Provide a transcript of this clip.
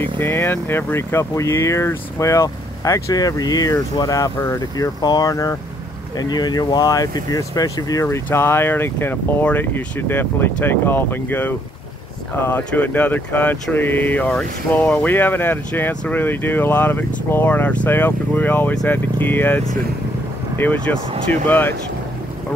You can every couple years. Well, actually every year is what I've heard. If you're a foreigner and you and your wife, especially if you're retired and can afford it, you should definitely take off and go to another country or explore. We haven't had a chance to really do a lot of exploring ourselves because we always had the kids and it was just too much.